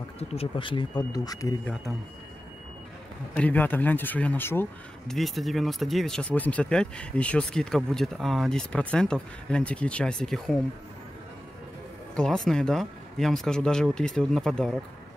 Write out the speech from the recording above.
Так, тут уже пошли подушки, ребята. Ребята, гляньте, что я нашел. 299, сейчас 85. Еще скидка будет 10%. Гляньте, какие часики. Home. Классные, да? Я вам скажу, даже вот если вот на подарок.